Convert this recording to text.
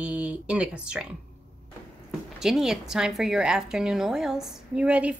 indica strain. Ginny, it's time for your afternoon oils. You ready?